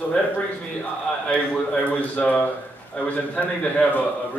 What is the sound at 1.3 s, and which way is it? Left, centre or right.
A man's voice, centre.